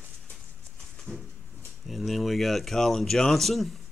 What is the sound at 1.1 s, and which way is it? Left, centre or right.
Bird, centre.